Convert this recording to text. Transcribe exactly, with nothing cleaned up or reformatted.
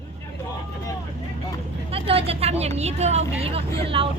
ถ้าเธอจะทำอย่างนี้เธอเอาหวีมาคืนเรา